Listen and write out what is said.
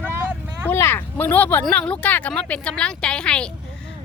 พูดล่ะมึงดูบ่น้องลูก้าก็มาเป็นกำลังใจให้